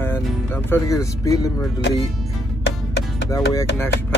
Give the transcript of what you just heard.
And I'm trying to get a speed limiter delete. That way I can actually